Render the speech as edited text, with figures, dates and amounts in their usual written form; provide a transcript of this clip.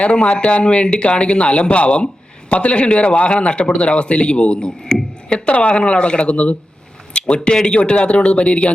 മാറ്റാൻ വേണ്ടി കാണിക്കുന്ന അലംഭാവം 10 ലക്ഷം രൂപ വരെ വാഹനം നഷ്ടപ്പെടുന്ന ഒരവസ്ഥയിലേക്ക് പോകുന്നു. എത്ര വാഹനങ്ങളാണ് അവിടെ കിടക്കുന്നത്? ഒറ്റയടിക്ക് ഒറ്റ രാത്രി കൊണ്ട് പരിഹരിക്കാൻ.